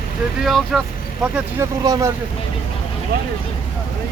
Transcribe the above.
Kediyi alacağız. Paketleyeceğiz, buradan vereceğiz.